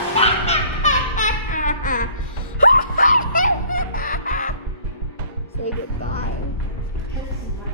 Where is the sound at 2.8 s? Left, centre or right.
Left.